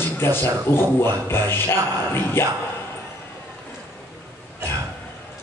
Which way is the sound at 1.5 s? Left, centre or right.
Left.